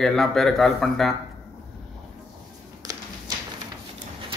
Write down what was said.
எல்லாம் பேரை கால் பண்ணிட்டேன்.